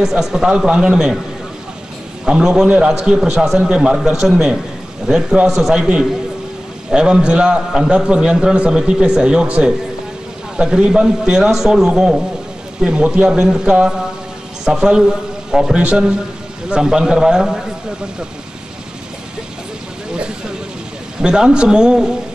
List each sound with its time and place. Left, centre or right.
0.0 s a man's voice: centre
2.2 s a man's voice: centre
6.9 s a man's voice: right
14.6 s a man's voice: centre
21.2 s a man's voice: centre